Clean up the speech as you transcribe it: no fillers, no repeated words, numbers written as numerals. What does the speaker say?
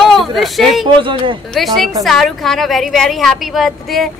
Wishing Shahrukh Khan a very very happy birthday.